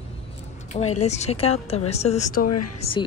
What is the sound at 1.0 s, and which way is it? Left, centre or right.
A woman's voice, left.